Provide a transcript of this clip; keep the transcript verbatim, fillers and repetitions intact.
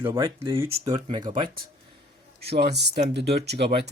Kilobayt, L üç dört megabayt. Şu an sistemde dört gigabayt.